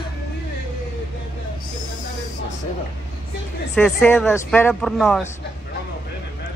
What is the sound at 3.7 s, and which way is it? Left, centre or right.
Speech, centre.